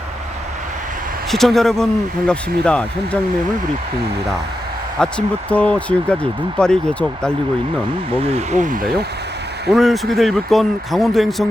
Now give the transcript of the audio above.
시청자 여러분 반갑습니다. 현장 매물 브리핑입니다. 아침부터 지금까지 눈발이 계속 날리고 있는 목요일 오후인데요. 오늘 소개드릴 물건 강원도 횡성.